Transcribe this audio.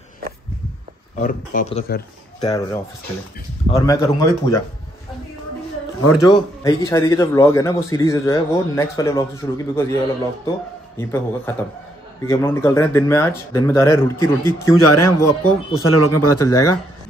और पापा तो खैर तैयार हो रहे हैं ऑफिस के लिए, और मैं करूँगा भी पूजा। और जो भाई की शादी के जो व्लॉग है ना, वो सीरीज है जो है वो नेक्स्ट वाले व्लॉग से शुरू की, because ये वाला व्लॉग तो यहीं पे होगा ख़त्म, क्योंकि हम लोग निकल रहे हैं दिन में। आज दिन में जा रहे हैं रुड़की। रुड़की क्यों जा रहे हैं वो आपको उस वाले व्लॉग में पता चल जाएगा।